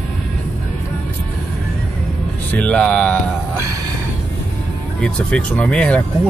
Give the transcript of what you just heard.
Sillä itse fiksuna miehellä.